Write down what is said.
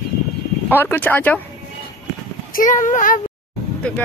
और कुछ आ जाओ। चलो। तो।